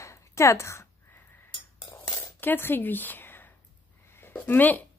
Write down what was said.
4. 4 aiguilles. Mais